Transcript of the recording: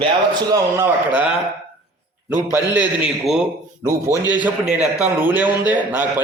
బేవర్సుగా ఉన్నావు అక్కడ, నువ్వు పని లేదు నీకు, నువ్వు ఫోన్ చేసినప్పుడు నేను ఎత్తాను, రూలే ఉంది నాకు పని.